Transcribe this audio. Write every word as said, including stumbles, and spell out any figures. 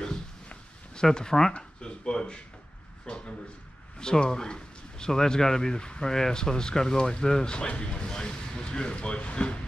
Is that the front? It says Budge, front number th- So- three. So that's got to be the front. Yeah, so it's got to go like this. Might be one of mine. Unless you had a Budge too.